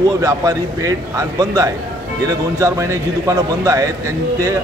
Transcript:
व्यापारी पेठ आज बंद आहे. गेले 2-4 महिने जी दुकानं बंद आहेत त्यांचे.